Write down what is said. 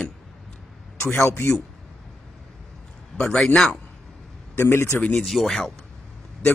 To help you. But right now, the military needs your help. The